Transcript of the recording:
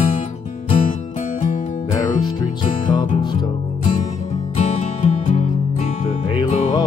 Narrow streets of cobblestone, 'neath the halo.